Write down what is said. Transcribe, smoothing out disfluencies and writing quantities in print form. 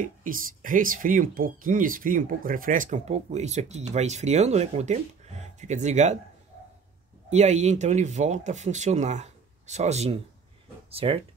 Resfria um pouquinho, esfria um pouco, refresca um pouco. Isso aqui vai esfriando, né, com o tempo, fica desligado. E aí então ele volta a funcionar sozinho, certo?